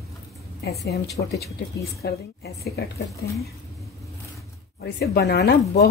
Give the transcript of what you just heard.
ऐसे हम छोटे छोटे पीस कर देंगे, ऐसे कट करते हैं। और इसे बनाना बहुत।